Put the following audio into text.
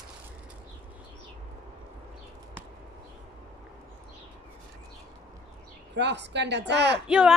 Cross, Grandad's hat. You're